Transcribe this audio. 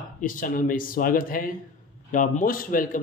इस चैनल में स्वागत है। You are most welcome.